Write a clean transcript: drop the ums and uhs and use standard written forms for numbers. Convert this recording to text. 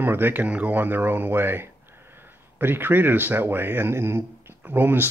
or they can go on their own way. But he created us that way. And in Romans